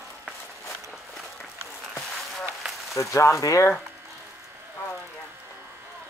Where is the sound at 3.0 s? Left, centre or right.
Left.